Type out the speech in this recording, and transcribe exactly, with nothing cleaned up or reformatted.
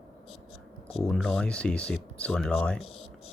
คูณ ร้อยสี่สิบ ส่วนร้อย